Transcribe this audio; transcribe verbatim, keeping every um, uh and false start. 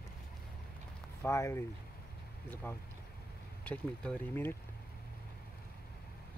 Finally, it's about take me thirty minutes.